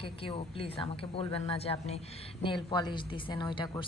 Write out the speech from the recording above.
কেউ প্লিজ আমাকে বলবেন না যে আপনি নেল পলিশ দিছেন, ওইটা করছেন।